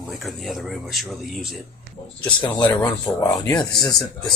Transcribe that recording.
Maker in the other room. I should really use it. Just gonna let it run for a while. And yeah, this